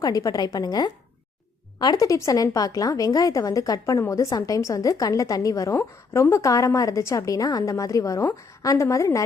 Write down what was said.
கண்டிப்பாக ட்ரை பண்ணுங்கள். அடுத்த டிப்ஸ் என்னென்னு பார்க்கலாம். வெங்காயத்தை வந்து கட் பண்ணும்போது சம்டைம்ஸ் வந்து கண்ணில் தண்ணி வரும். ரொம்ப காரமாக இருந்துச்சு அப்படின்னா அந்த மாதிரி வரும். அந்த மாதிரி.